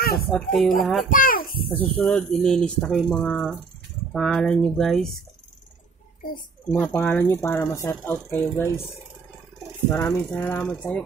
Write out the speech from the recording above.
Shout out kayo lahat. Sa susunod, ililista ko yung mga pangalan nyo guys. Yung mga pangalan nyo para ma-shout out kayo guys. Maraming salamat sa iyo.